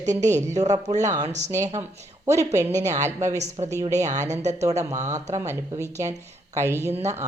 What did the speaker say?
എല്ലുറപ്പുള്ള ആൺസ്നേഹം ഒരു പെണ്ണിന് ആത്മവിസ്മൃതിയുടെ ആനന്ദത്തോടെ മാത്രം അനുഭവിക്കാൻ കഴിയുന്ന.